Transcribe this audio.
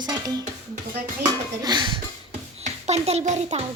साठी. तो काय खाईल का तरी? पण त्याला बरीच आवड.